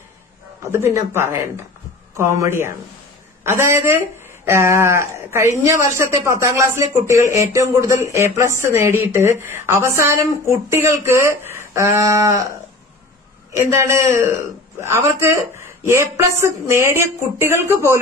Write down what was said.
അത് പിന്നെ പറയണ്ട, കോമഡിയാണ്. അതായത് കഴിഞ്ഞ വർഷത്തെ 10ാം ക്ലാസ്സിലെ കുട്ടികൾ ഏറ്റവും കൂടുതൽ A+ നേടിയിട്ട് അവസാനം കുട്ടികൾക്ക് എന്താണ്, അവർക്ക് A+ നേടിയ കുട്ടികൾക്ക് പോലും.